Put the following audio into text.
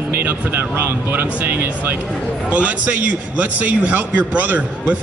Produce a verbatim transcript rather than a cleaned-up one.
Made up for that wrong. But what I'm saying is like, But let's say you let's say you help your brother with.